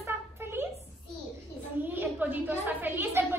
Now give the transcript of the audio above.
¿Está feliz? Sí. Sí, el pollito está feliz. El